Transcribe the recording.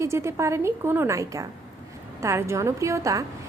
যেতে পারেনি কোনো নায়িকা। তার জনপ্রিয়তা।